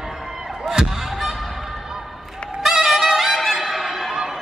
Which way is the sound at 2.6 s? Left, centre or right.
Centre.